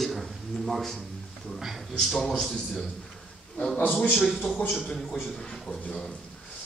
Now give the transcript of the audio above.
Не максимум. То И что можете сделать? Озвучивать кто хочет, кто не хочет, это такое дело.